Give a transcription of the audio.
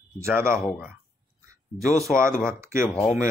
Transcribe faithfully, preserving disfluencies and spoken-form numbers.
ज़्यादा होगा। जो स्वाद भक्त के भाव में।